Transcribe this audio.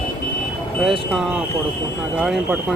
Waste నా కొడుకు, నా గాడిని పట్టుకొని.